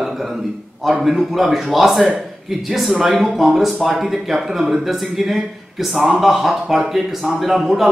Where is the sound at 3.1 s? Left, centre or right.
Right.